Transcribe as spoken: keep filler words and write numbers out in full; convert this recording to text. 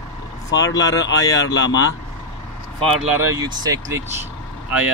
Farları ayarlama, farlara yükseklik ayarlama.